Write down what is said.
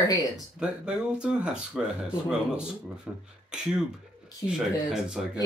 Heads. They all do have square heads. Well, not square, cube shaped heads, I guess.